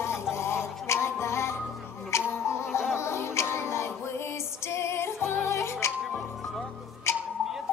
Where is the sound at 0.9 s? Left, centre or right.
Left.